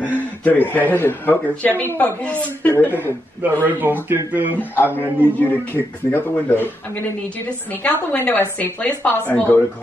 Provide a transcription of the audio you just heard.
Jebby, pay attention. Focus. Jebby, focus. Pay attention. That Red Bull's kicked in. I'm gonna need you to sneak out the window. I'm gonna need you to sneak out the window as safely as possible. And go to